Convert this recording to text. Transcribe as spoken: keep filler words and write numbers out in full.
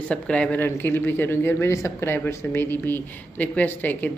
Subscriber हैं उनके लिए भी करूँगी। और मेरे सब्सक्राइबर से मेरी भी रिक्वेस्ट है कि।